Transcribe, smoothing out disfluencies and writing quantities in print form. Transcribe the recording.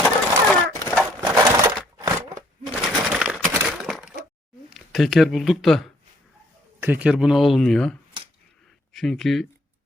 Teker bulduk da teker buna olmuyor. Çünkü